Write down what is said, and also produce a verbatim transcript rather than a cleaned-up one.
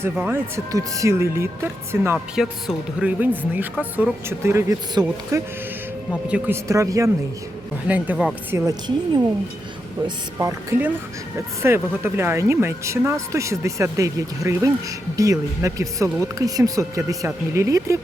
Називається тут цілий літр, ціна п'ятсот гривень, знижка сорок чотири відсотки. Мабуть, якийсь трав'яний. Гляньте, в акції Латініум, Спарклінг. Це виготовляє Німеччина, сто шістдесят дев'ять гривень, білий напівсолодкий, сімсот п'ятдесят мілілітрів.